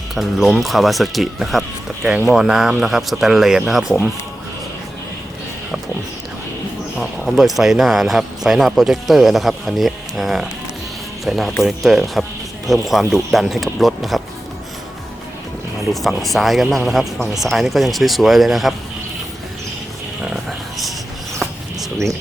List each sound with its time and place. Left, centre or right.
0.1 s speech: centre
7.3 s speech: centre
15.9 s speech: centre
20.2 s a sound: centre